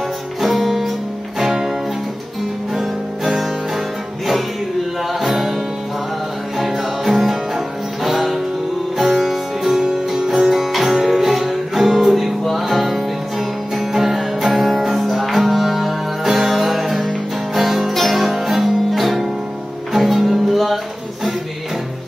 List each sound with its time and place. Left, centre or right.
0.4 s music: centre
1.4 s music: centre
2.7 s music: centre
5.2 s music: centre
6.6 s music: centre